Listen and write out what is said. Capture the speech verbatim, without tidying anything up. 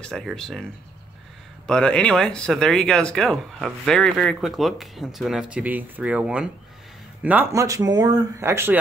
That here soon. But uh, anyway, so there you guys go. A very, very quick look into an F T B three oh one. Not much more. Actually,